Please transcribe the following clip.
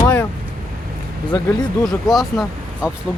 Взагалі дуже класно.